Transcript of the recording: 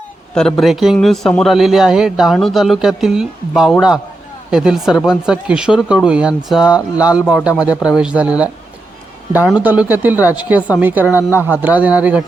तर breaking news समोर आलेली आहे. डहाणू तालुक्यातील बावडा येथील सरपंच किशोर कडू यांचा लाल बावट्यामध्ये प्रवेश झालेला आहे. डहाणू तालुक्यातील राजकीय समीकरणांना हादरा देणारी घटना.